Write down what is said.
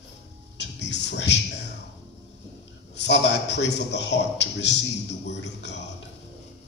To be fresh now. Father, I pray for the heart to receive the word of God.